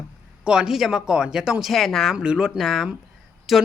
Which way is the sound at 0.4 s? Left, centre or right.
Centre.